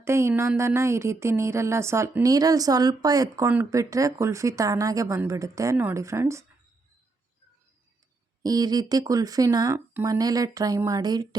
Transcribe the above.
ಮತ್ತು ಇನ್ನೊಂದನ್ನು ಈ ರೀತಿ ನೀರಲ್ಲಿ ಸ್ವಲ್ಪ ಎತ್ಕೊಂಡು ಬಿಟ್ಟರೆ ಕುಲ್ಫಿ ತಾನಾಗೆ ಬಂದುಬಿಡುತ್ತೆ. ನೋಡಿ ಫ್ರೆಂಡ್ಸ್, ಈ ರೀತಿ ಕುಲ್ಫಿನ ಮನೇಲೇ ಟ್ರೈ ಮಾಡಿ.